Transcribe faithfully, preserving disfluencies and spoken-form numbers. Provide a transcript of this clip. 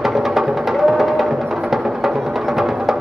(no speech)